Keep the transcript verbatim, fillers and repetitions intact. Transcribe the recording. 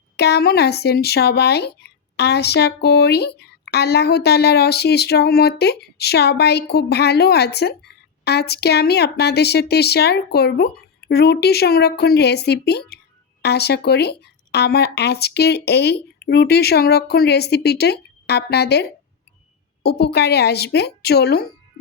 কেমন আছেন সবাই? আশা করি আল্লাহ তাআলার অশেষ রহমতে সবাই খুব ভালো আছেন। আজকে আমি আপনাদের সাথে শেয়ার করব রুটি সংরক্ষণ রেসিপি। আশা করি আমার আজকের এই রুটি সংরক্ষণ রেসিপিটাই আপনাদের উপকারে আসবে। চলুন।